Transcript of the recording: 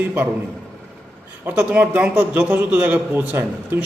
পারোনি, অর্থাৎ তোমার দানটা যথাযথ জায়গায় পৌঁছায়নি। তুমি।